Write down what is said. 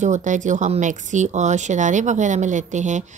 जो होता है जो हम मैक्सी और शरारे वगैरह में लेते हैं।